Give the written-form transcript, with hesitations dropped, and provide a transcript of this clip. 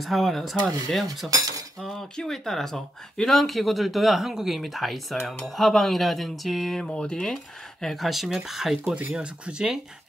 사왔는데요. 그래서 기호에 따라서 이러한 기구들도요, 한국에 이미 다 있어요. 뭐 화방이라든지 뭐 어디 가시면 다 있거든요. 그래서 굳이